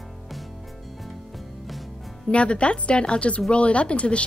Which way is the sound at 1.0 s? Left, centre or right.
Centre.